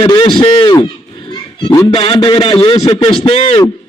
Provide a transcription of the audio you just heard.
இயேசு, இந்த ஆண்டவராய் இயேசு கிறிஸ்து.